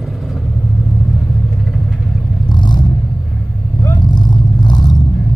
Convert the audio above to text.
(no speech)